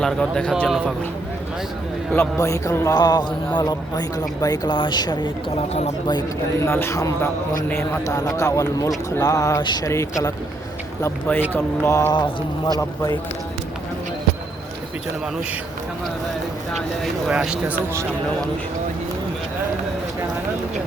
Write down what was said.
আল্লাহর ঘর দেখার জন্য পাগল। লব্বাইক আল্লাহুম্মা লব্বাইক, লব্বাইক লা শারীকা লাকা লব্বাইক, ইন্নাল হামদা ওয়ান নি'মাতা লাকা ওয়াল মুলক লা শারীকা লাক, লব্বাইক আল্লাহুম্মা লব্বাইক। পিছনে মানুষ সবাই আসতেছে, সামনেও মানুষ।